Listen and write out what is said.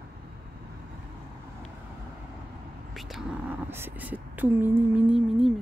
Putain, c'est tout mini, mini, mini, mais